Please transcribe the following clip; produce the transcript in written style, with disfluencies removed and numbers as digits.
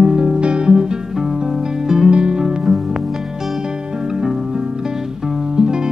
(no speech)